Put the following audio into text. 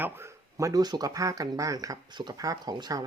มาดูสุขภาพกันบ้างครับ สุขภาพของชาว